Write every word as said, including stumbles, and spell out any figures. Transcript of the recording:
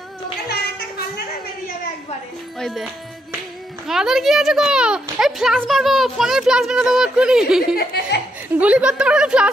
ওই দে, কাঁদার কি আছে গো? এই ফ্ল্যাশ মারবো, ফোনের ফ্ল্যাশ মেরে দেবো এক্ষুনি, গুলি করতে পারবো না, ফ্ল্যাশ।